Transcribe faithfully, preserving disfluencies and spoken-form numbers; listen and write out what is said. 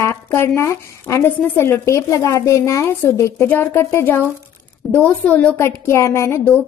Rap करना है and उसमें सेलो टेप लगा देना है। सो देखते जाओ और करते जाओ। दो सोलो कट किया है मैंने, दो।